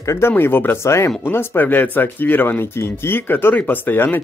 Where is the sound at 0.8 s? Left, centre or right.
Left.